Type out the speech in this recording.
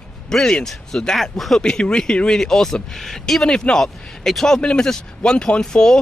Brilliant. So that will be really, really awesome. Even if not, a 12mm 1.4.